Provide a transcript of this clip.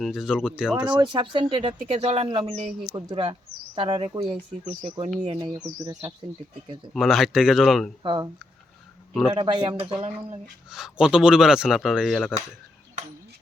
যে জল করতে আনতেছে? ওখানে ওই সাব সেন্টারের থেকে জল আনলাম মিলে হি কদ্দুরা তারারে কই আইছি, কইছে কই নিয়ে নাই কদ্দুরা সাব সেন্টার থেকে জল। মানে হাইট থেকে জল আনলেন? হ্যাঁ। মানে ভাই আমরা জল আনুন লাগে। কত পরিবার আছেন আপনারা এই এলাকাতে?